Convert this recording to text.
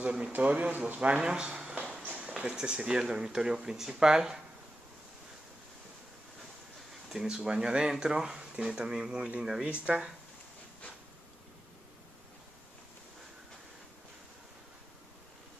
Dormitorios, los baños. Este sería el dormitorio principal. Tiene su baño adentro, tiene también muy linda vista.